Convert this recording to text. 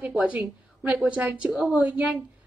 Cái quá trình hôm nay cô Trang chữa hơi nhanh.